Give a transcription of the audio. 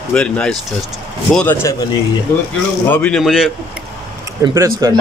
Very nice test, बहुत अच्छा बनी हुई है। भाभी ने मुझे इम्प्रेस कर।